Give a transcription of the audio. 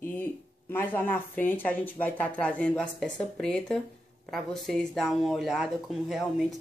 E mais lá na frente a gente vai estar trazendo as peças pretas para vocês dar uma olhada como realmente.